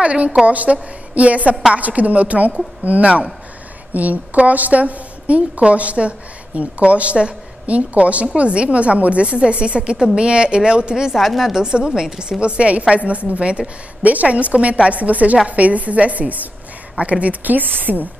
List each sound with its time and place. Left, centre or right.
0.0 s a woman's voice: right
11.1 s speech: centre
11.5 s a woman's voice: right
14.0 s a woman's voice: right